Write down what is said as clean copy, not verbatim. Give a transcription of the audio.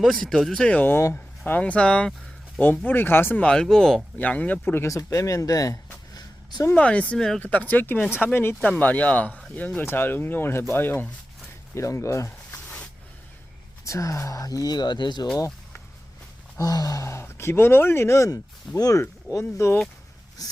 번씩 더 주세요. 항상 원뿌리 가슴 말고 양옆으로 계속 빼면 돼. 숨만 있으면 이렇게 딱 제끼면 차면이 있단 말이야. 이런 걸 잘 응용을 해봐요. 이런 걸. 자, 이해가 되죠? 기본 원리는 물, 온도,